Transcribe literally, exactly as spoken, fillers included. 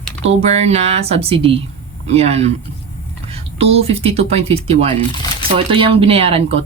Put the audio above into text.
October na subsidy. Yan. two fifty-two point five one. So, ito yung binayaran ko.